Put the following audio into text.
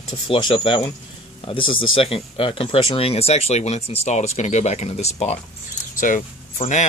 To flush up that one. This is the second compression ring. It's actually, when it's installed, it's going to go back into this spot. So for now,